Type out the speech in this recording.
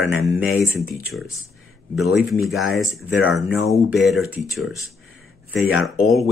An amazing teachers. Believe me, guys, there are no better teachers. They are always